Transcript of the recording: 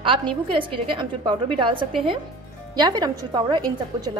आप नींबू के रस की जगह अमचूर पाउडर भी डाल सकते हैं या फिर अमचूर पाउडर। इन सबको चला।